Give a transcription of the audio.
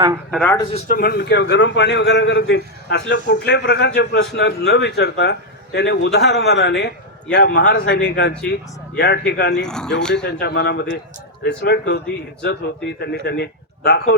राड सिस्टम म्हणून किंवा गरम पाणी वगैरे करतील, असल्या कुठल्याही प्रकारचे प्रश्न न विचारता त्याने उदार मनाने या महार सैनिकांची या ठिकाणी जेवढी त्यांच्या मनामध्ये रिस्पेक्ट होती, इज्जत होती, त्यांनी त्यांनी दाखवली.